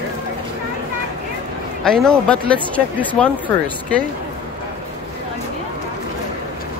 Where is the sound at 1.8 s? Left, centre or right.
Centre.